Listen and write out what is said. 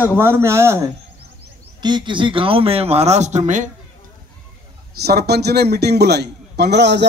अखबार में आया है कि किसी गांव में महाराष्ट्र में सरपंच ने मीटिंग बुलाई, 15,000।